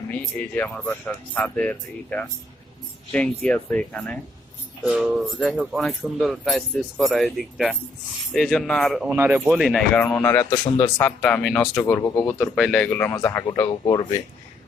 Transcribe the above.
আমি এই যে আমার বাসার ছাদের এইটা ট্যাঙ্কি আছে এখানে। তো যাই হোক, অনেক সুন্দর টাইলস টাইলস করা এই দিকটা। এই জন্য আর ওনারে বলি নাই, কারণ ওনার এত সুন্দর ছাদটা আমি নষ্ট করব, কবুতর পাইলে এগুলোর মাঝে হাগু টাগু করবে।